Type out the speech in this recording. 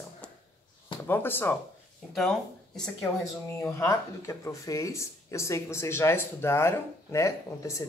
Tá bom, pessoal? Então, esse aqui é um resuminho rápido que a Pro fez. Eu sei que vocês já estudaram, né, com antecedência.